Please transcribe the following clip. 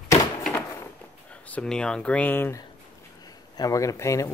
Some neon green, and we're going to paint it.